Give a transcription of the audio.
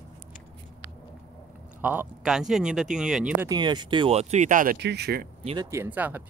好，感谢您的订阅，您的订阅是对我最大的支持，您的点赞和。